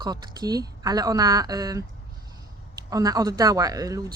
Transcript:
Kotki, ale ona oddała ludzi.